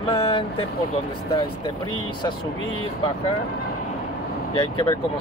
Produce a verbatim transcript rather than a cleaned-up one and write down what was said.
Diamante, por donde está este Brisa, subir, bajar. Y hay que ver cómo.